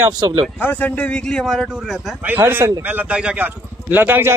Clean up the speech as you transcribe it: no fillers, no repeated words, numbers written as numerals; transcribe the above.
आप सब लोग? हर संडे वीकली हमारा टूर रहता है। हर संडे। मैं लद्दाख जाके आ चुका हूँ। लद्दाख।